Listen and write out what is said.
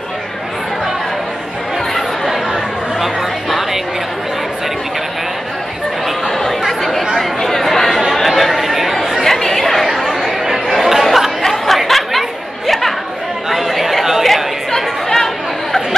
But we're plotting. We have a really exciting weekend ahead. It's going to be great. First engagement. I've never been engaged. Yeah, me either. Wait, really? Yeah. Oh, yeah. Oh, yeah.